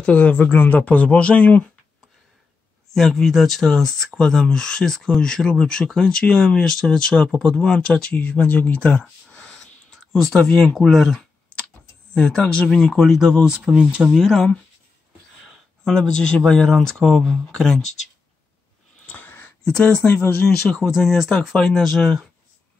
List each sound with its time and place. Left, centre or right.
0.0 s speech: left
2.9 s speech: centre
13.7 s speech: centre
15.8 s speech: centre
19.0 s a sound: left
20.1 s speech: left
20.8 s speech: centre